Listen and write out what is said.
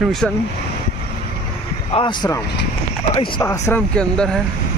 Mission आश्रम, इस आश्रम के अंदर है।